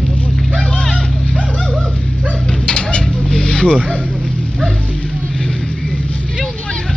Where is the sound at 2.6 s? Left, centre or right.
Left.